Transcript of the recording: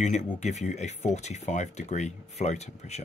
Unit will give you a 45-degree flow temperature.